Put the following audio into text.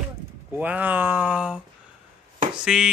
Wow. See.